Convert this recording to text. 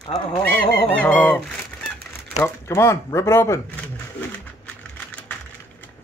Oh. Oh, come on, rip it open.